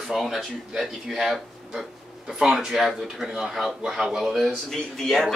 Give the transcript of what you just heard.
Phone that if you have the phone that you have, depending on how well it is. The app.